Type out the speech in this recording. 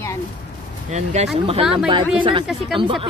Yan. Yan guys, ang mahal Ano ba? May ng bayad ko sa durianan kasi kami sa